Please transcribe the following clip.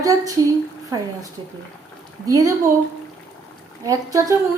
যাচ্ছি ফাইনাল স্টেপে। দিয়ে দেব 1 চা চামচ।